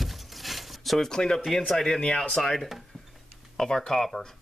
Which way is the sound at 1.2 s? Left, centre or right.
Left.